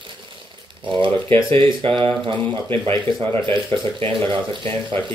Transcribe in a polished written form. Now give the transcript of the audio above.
और कैसे इसका हम अपने बाइक के साथ अटैच कर सकते हैं, लगा सकते हैं, ताकि।